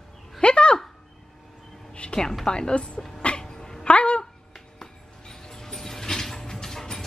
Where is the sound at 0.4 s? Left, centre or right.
Left.